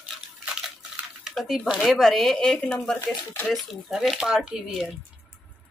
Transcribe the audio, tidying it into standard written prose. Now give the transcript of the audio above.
कति भरे भरे एक नंबर के सुथरे सूट है वे, पार्टी वियर।